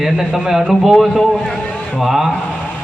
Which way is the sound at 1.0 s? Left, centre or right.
Centre.